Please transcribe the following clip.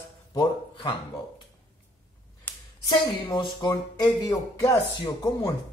por Hangout. Seguimos con Eddie Ocasio. ¿Cómo